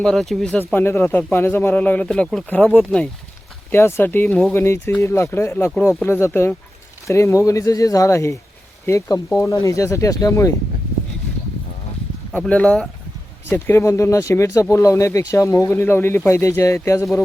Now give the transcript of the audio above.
12-24 तास पाण्यात राहतात. पाण्याचा मारा लागला तर लाकूड खराब होत नाही. त्यासाठी मोहगणीची लाकूड वापरलं जातं. तर हे मोहगणीचं जे झाड आहे हे कंपाऊंड आणि ह्याच्यासाठी असल्यामुळे आपल्याला शेतकरी बंधूंना सिमेंटचा पोल लावण्यापेक्षा मोहगणी लावलेली फायद्याची आहे. त्याचबरोबर.